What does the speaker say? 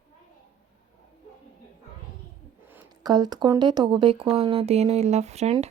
ಕಲ್ತ್ಕೊಂಡೇ ತೊಗೋಬೇಕು ಅನ್ನೋದೇನೂ ಇಲ್ಲ ಫ್ರೆಂಡ್.